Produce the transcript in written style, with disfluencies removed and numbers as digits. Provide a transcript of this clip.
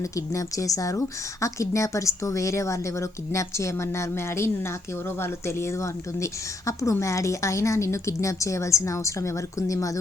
Kidnap చేశారు. ఆ కిడ్నాపర్స్తో వేరే వాళ్ళు ఎవరో కిడ్నాప్ చేయమన్నారు మ్యాడీ, నాకెవరో వాళ్ళు తెలియదు అంటుంది. అప్పుడు మ్యాడీ, అయినా నిన్ను కిడ్నాప్ చేయవలసిన అవసరం ఎవరికుంది మధు?